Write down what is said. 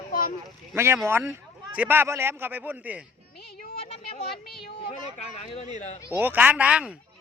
ไม่ใช่หมอนสิบ้าพ่อแหลมเข้าไปพุ่นติ มีอยู่น้ำแม่บอลมีอยู่ โอ้กลางดัง